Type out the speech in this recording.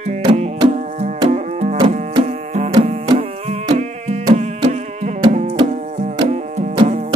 (no speech)